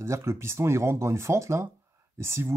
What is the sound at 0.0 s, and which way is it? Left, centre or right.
Speech, right.